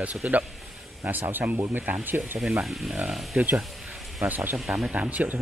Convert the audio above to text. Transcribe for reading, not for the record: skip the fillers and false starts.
Số tự động là 648 triệu cho phiên bản tiêu chuẩn và 688 triệu cho.